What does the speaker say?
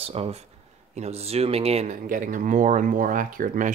Of, you know, zooming in and getting a more and more accurate measure.